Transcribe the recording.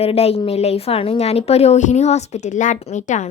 Day in my ലൈഫാണ്. ഞാനിപ്പോൾ രോഹിണി ഹോസ്പിറ്റലിൽ അഡ്മിറ്റാണ്.